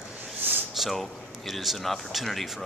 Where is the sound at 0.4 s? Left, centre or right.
Right.